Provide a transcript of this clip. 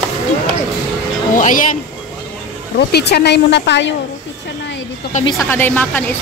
Oh, ayan. Roti canai muna tayo. Roti canai. Dito kami sa Kadai Makan.